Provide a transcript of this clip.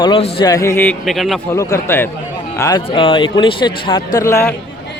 Followers जे आहे हे एकमेकांना फॉलो करतायत. आज 1976ला.